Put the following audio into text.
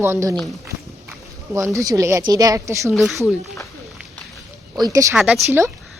গন্ধ নেই, গন্ধ চলে গেছে। এই দেখ একটা সুন্দর ফুল, ওইটা সাদা ছিল।